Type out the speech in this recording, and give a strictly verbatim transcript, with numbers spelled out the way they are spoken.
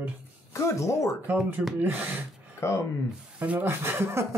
Good lord. Come to me. Come. And then I...